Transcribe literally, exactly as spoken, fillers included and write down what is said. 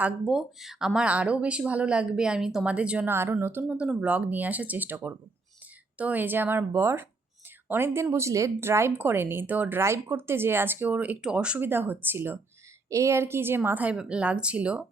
থাকবো, আমার আরও বেশি ভালো লাগবে। আমি তোমাদের জন্য আরও নতুন নতুন ব্লগ নিয়ে আসার চেষ্টা করব। তো এই যে আমার বর অনেক দিন বুঝলে ড্রাইভ করেনি, তো ড্রাইভ করতে যেয়ে আজকে ওর একটু অসুবিধা হচ্ছিল, এই আর কি, যে মাথায় লাগছিল।